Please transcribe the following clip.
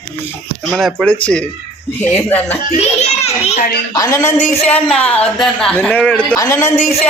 ఏమన్నా ఎప్పుడు ఇచ్చి? ఏందన్నా, అన్న నన్ను తీసే అన్న, వద్దన్న. నిన్నే పెడతా. అన్న నన్ను తీసే.